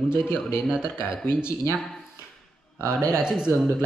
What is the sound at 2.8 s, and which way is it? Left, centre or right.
Speech, right.